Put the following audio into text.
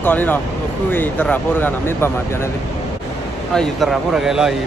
ကီးလံနီၤ ပဃုဂ့ၤသရၣ်ဖိတဂၤနီၤ မ့ၢ်ဘၣ်မၤပျီန့ၣ် အယသရၣ်ဖိတဂၤလီၤအံၤ